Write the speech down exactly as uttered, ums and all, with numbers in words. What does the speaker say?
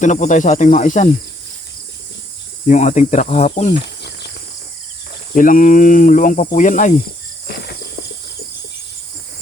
Ito na po tayo sa ating maisan. Yung ating tira kahapon. Ilang luwang pa po yan ay.